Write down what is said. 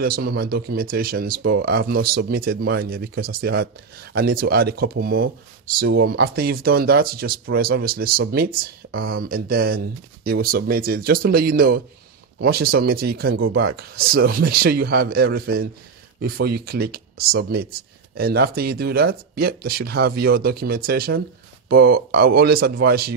Some of my documentations, but I have not submitted mine yet because I need to add a couple more. So after you've done that, you just press obviously submit, and then it will submit it. Just to let you know, once you submit it, you can go back. So make sure you have everything before you click submit. And after you do that, yep, they should have your documentation. But I always advise you.